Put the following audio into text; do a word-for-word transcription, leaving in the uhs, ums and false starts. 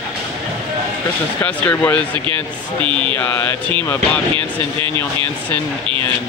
Christmas Custard was against the uh, team of Bob Hansen, Daniel Hansen, and